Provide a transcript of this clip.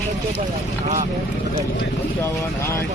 55, 60.